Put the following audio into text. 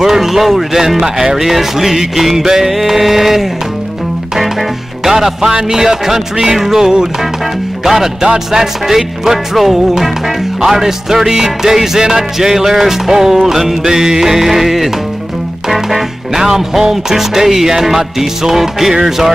Overloaded and my air is leaking bad. Gotta find me a country road, gotta dodge that state patrol. I risk 30 days in a jailer's folding bed. Now I'm home to stay and my diesel gears are